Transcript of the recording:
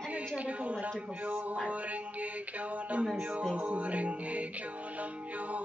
Energetic electrical spark in those spaces in your body.